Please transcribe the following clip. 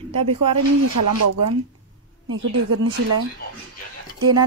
दा बेखौ आरो मिहि खालामबावगोन। नैखौ देग्रोनोसैलाय। देनानै।